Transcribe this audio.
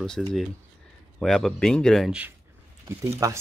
Pra vocês verem. Goiaba bem grande. E tem bastante.